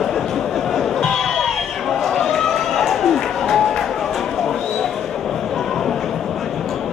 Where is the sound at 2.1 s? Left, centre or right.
Centre.